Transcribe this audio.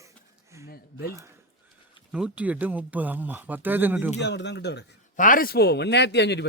108 30 அம்மா 10,130. பாரிஸ் போவோம் 8500.